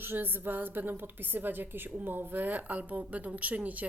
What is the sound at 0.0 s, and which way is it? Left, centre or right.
A woman's voice, right.